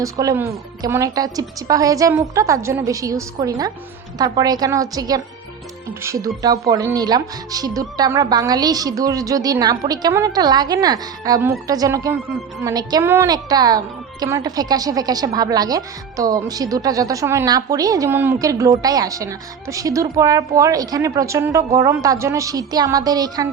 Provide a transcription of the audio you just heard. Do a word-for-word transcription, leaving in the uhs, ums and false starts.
Use করলে কেমন একটা চিপচিপা হয়ে যায় মুখটা, তার জন্য বেশি ইউজ করি না। তারপরে এখানে হচ্ছে গিয়ে একটু সিঁদুরটাও পরে নিলাম। সিঁদুরটা আমরা বাঙালি, সিঁদুর যদি না পরি কেমন একটা লাগে না, মুখটা যেন কেমন মানে কেমন একটা কেমন একটা ফ্যাকাশে ফ্যাকাশে ভাব লাগে। তো সিঁদুরটা যত সময় না পরি যেমন মুখের গ্লোটাই আসে না। তো সিঁদুর পরার পর এখানে প্রচণ্ড গরম, তার জন্য শীতে আমাদের এখান।